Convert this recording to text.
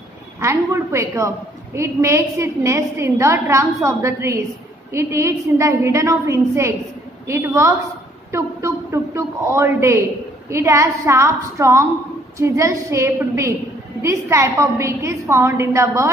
And woodpecker. It makes its nest in the trunks of the trees. It eats in the hidden of insects. It works tuk tuk tuk tuk all day. It has sharp, strong, chisel-shaped beak. This type of beak is found in the bird.